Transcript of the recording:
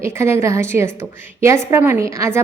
एखाद्या ग्रहाशी असतो. याचप्रमाणे आज.